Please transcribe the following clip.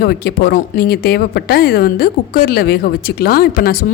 வைக்க போகிறோம். நீங்கள் தேவைப்பட்டால் இதை வந்து குக்கரில் வேக வச்சுக்கலாம். இப்போ நான் சும்மா